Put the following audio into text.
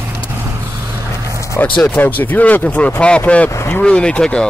Like I said, folks, if you're looking for a pop-up, you really need to take a